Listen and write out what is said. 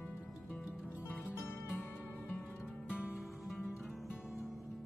(no speech)